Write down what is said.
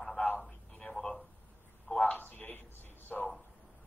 About being able to go out and see agencies. So.